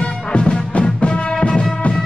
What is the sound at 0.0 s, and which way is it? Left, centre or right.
Music, left.